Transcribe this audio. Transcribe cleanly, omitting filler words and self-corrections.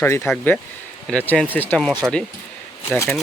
মশারি থাকবে, এটা চেন সিস্টেম মশারি দেখেন।